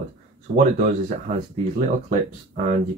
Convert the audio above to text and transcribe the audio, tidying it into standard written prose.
So what it does is it has these little clips and you